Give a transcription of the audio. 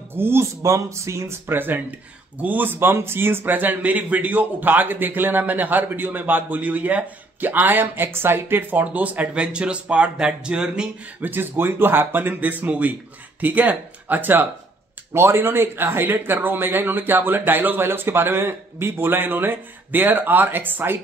Goose bump scenes present, goose bump scenes present. मेरी video उठा के देख लेना, मैंने हर वीडियो में बात बोली हुई है कि I am excited for those adventurous part, that journey which is going to happen in this movie. ठीक है, अच्छा, और इन्होंने हाईलाइट कर रहा हूं मैं, इन्होंने क्या बोला, डायलॉग्स वायलॉग्स के बारे में भी बोला इन्होंने, there are exciting.